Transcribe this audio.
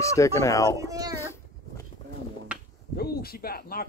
Sticking out. There. Oh, she about knocked.